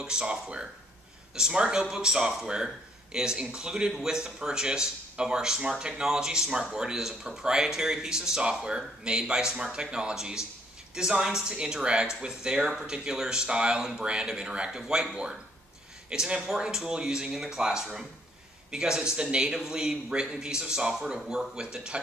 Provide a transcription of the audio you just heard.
Software. The Smart Notebook software is included with the purchase of our Smart Technologies Smartboard. It is a proprietary piece of software made by Smart Technologies, designed to interact with their particular style and brand of interactive whiteboard. It's an important tool using in the classroom because it's the natively written piece of software to work with the touch.